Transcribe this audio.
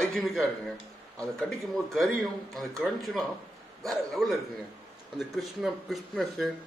ஹைஜீனிக்காக இருக்குங்க. அதை கடிக்கும் போது கறியும் அந்த கிரன்ச்சுலாம் வேற லெவலில் இருக்குங்க. அந்த கிறிஸ்ப்னஸ்ஸு.